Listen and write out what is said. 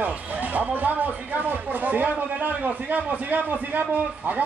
Vamos, vamos, sigamos, por favor. Sigamos de largo, sigamos, sigamos, sigamos.